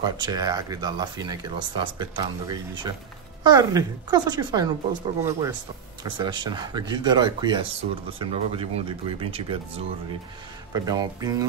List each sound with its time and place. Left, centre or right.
0.0 s speech: centre
10.7 s speech: centre